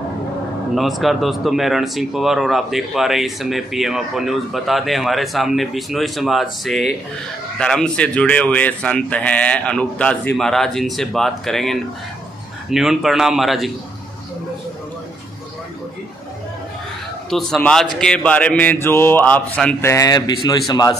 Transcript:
नमस्कार दोस्तों, मैं रण सिंह पवार और आप देख पा रहे हैं इस समय PMFO news. बता दें, हमारे सामने बिश्नोई समाज से धर्म से जुड़े हुए संत हैं अनूपदास जी महाराज, इनसे बात करेंगे। न्यून प्रणाम महाराज जी। तो समाज के बारे में जो आप संत हैं बिश्नोई समाज।